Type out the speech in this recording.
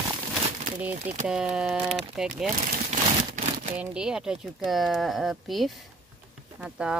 Beli 3 bag ya. Candy, ada juga beef atau.